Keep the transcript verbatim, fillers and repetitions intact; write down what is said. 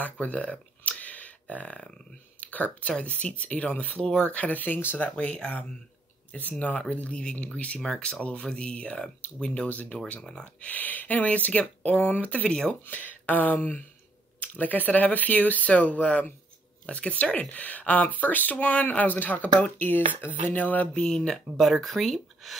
Where the um, carpets are, the seats, you know, on the floor kind of thing. So that way um, it's not really leaving greasy marks all over the uh, windows and doors and whatnot. Anyways, to get on with the video, um, like I said, I have a few, so um, let's get started. Um, first one I was gonna talk about is Vanilla Bean Buttercream.